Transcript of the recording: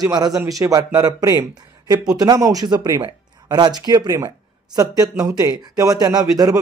महाराजांविषयी वाटणारं प्रेम हे पुतना मावशीचं प्रेम आहे, राजकीय प्रेम आहे. सत्तेत नव्हते तेव्हा त्यांना विदर्भ.